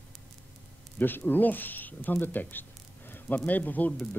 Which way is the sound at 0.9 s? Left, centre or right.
Left.